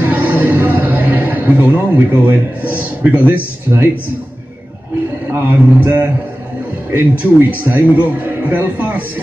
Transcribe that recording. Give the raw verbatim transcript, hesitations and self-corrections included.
We're going on, we're going, we got this tonight, and uh, in two weeks' time we go Belfast.